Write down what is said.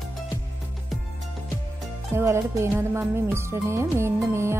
දැන් ඔයාලට පේනවද මම මේ මිශ්‍රණය මෙන්න මේ